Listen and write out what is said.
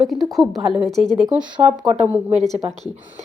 কিন্তু খুব ভালো হয়েছে। এই যে দেখুন সব কটা মুখ মেরেছে পাখি।